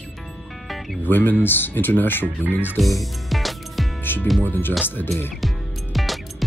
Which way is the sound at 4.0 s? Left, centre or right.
Left.